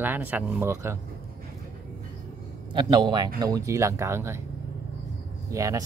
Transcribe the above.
Lá nó xanh mượt hơn. Ít nu các bạn, nu chỉ lần cận thôi. Da nó.